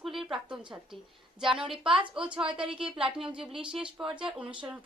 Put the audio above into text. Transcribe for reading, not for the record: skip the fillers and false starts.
স্কুলের প্রাক্তন ছাত্রী। জানুয়ারি 5 ও 6 তারিখে প্লাটিনাম জুবলি শেষ পর্যায়ের অনুষ্ঠান।